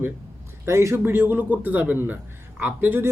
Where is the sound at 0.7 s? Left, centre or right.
Right.